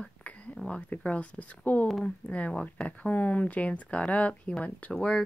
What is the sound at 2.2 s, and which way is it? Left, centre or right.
Speech, left.